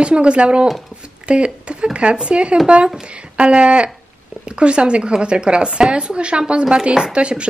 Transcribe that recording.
Mieliśmy go z Laurą w te wakacje chyba, ale korzystałam z niego chyba tylko raz. Suchy szampon z Batiste, to się przyda.